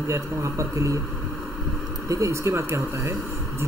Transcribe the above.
जाता है वहाँ पर के लिए, ठीक है। इसके बाद क्या होता है,